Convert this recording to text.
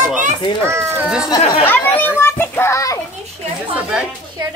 Taylor. This is I really want the car. Is this a bag?